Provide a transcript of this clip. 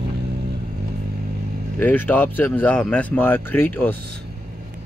De Stap sitt, sach meist mea Krut aus